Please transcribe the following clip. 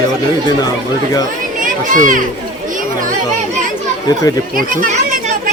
ఇది నా మొదటిగా ఫస్ట్ ఒక తీర్థగా చెప్పుకోవచ్చు.